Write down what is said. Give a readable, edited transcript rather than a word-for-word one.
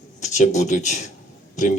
Ще будуть.